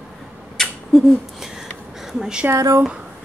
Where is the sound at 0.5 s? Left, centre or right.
Centre.